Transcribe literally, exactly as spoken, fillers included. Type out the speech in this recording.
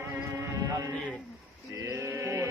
ทำดี พูด